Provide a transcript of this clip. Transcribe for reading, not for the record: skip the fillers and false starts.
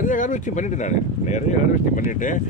நிறைய ஹார்வெஸ்டிங் பண்ணிட்டேன் நான், நிறைய ஹார்வெஸ்டிங் பண்ணிட்டேன்.